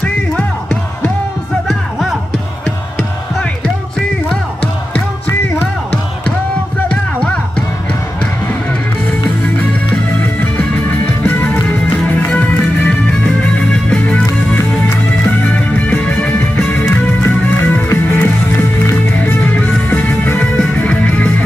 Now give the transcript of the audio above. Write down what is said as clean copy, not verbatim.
7号，红色大号，哎，67号，67号，红色大号。